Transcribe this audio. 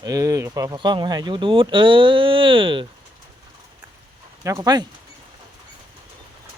เออ พ่อประคองไว้ให้อยู่ ดูด เออ ยับเข้าไป